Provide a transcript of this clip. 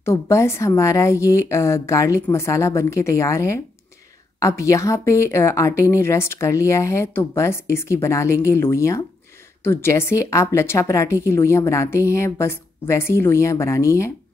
तो बस हमारा ये गार्लिक मसाला बनके तैयार है। अब यहाँ पे आटे ने रेस्ट कर लिया है, तो बस इसकी बना लेंगे लोइयाँ। तो जैसे आप लच्छा पराठे की लोइयाँ बनाते हैं बस वैसी ही लोइयाँ बनानी है।